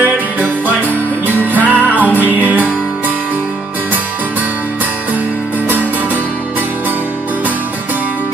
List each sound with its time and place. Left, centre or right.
0.0 s music: right